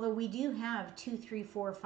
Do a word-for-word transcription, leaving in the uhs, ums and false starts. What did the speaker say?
Although we do have two, three, four,